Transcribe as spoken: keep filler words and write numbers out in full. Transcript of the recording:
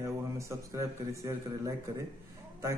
है वो हमें सब्सक्राइब करें, शेयर करें, लाइक करें। ताकि।